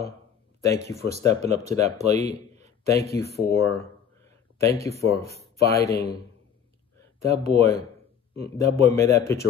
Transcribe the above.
Thank you for stepping up to that plate. Thank you for fighting. That boy made that pitcher.